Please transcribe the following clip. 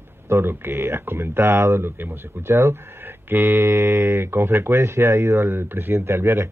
Todo lo que has comentado, lo que hemos escuchado, que con frecuencia ha ido al presidente Alvear a